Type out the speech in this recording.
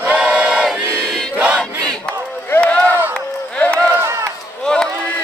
Αμερικανοί! Ελλάς!